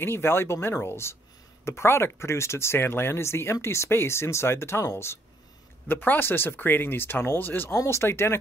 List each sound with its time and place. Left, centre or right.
0.0 s speech: left
7.7 s speech: left